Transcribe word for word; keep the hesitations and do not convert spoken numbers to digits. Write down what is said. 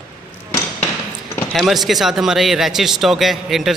Hammers के साथ हमारा ये रैचेट स्टॉक है, इंटर।